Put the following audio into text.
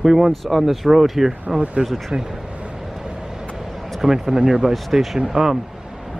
We once on this road here, oh look, there's a train. It's coming from the nearby station.